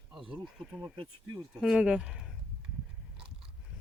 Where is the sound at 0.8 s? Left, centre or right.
Right.